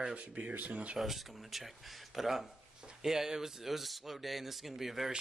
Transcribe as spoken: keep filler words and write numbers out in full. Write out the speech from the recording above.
Should be here soon. That's why I was just coming to check. But um, yeah, it was it was a slow day, and this is gonna be a very